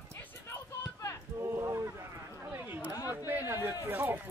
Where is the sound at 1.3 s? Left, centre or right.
Right.